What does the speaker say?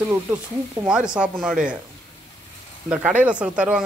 விட்டு சூப்பு மாதிரி சாப்பிட்ணும். அப்படியே இந்த கடையில் தருவாங்க.